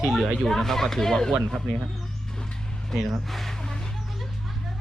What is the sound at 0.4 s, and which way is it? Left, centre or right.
Speech, centre.